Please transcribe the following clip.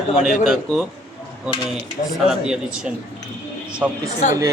মনির কাকু, উনি সালাদ দিয়ে দিচ্ছেন। সব কিছু মিলিয়ে।